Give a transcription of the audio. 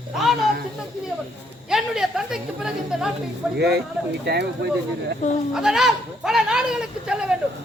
நானோ சின்னஞ்சிறியவன். என்னுடைய தந்தைக்கு பிறகு இந்த நாட்டை அதனால் பல நாடுகளுக்கு செல்ல வேண்டும்.